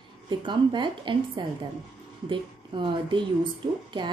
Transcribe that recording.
They come back and sell them. They used to catch.